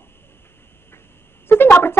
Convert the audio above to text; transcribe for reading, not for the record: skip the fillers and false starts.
Susi nggak percaya.